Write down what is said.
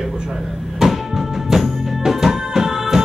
We'll try that. Yeah.